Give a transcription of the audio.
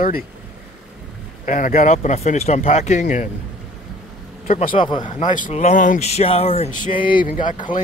And I got up and I finished unpacking and took myself a nice long shower and shave and got clean.